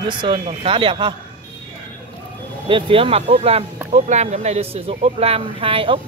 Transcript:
Nước sơn còn khá đẹp ha. Bên phía mặt ốp lam, ốp lam ngày hôm nay được sử dụng ốp lam hai ốc.